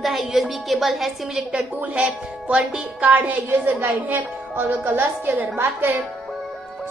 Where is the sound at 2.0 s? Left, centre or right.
Centre; by 5.9 s right.